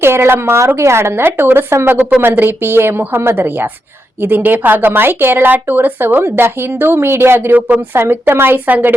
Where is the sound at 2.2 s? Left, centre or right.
Right.